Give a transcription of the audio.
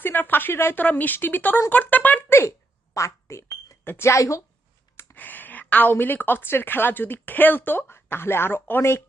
হাসিনার ফাঁসির রায় তোরা মিষ্টি বিতরণ করতে পারতে? পারতে। তা যাই হোক, আওয়ামী লীগ অস্ত্রের খেলা যদি খেলতো তাহলে আরো অনেক।